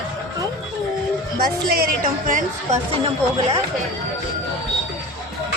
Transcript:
பஸ்ஸில் ஏறிட்டோம் friends. Bus இன்னும் போகலை.